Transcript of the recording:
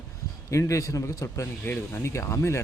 Indigestion ಬಗ್ಗೆ ಸ್ವಲ್ಪ ನನಗೆ ಹೇಳಿದರು. ನನಗೆ ಆಮೇಲೆ.